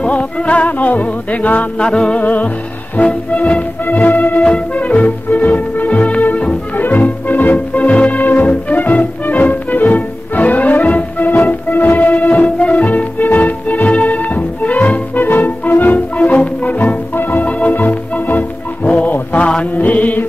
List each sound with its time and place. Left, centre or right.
0.0 s music: left
1.8 s music: centre
2.2 s music: left
3.8 s music: left
6.8 s music: left
18.9 s mantra: left
19.6 s music: left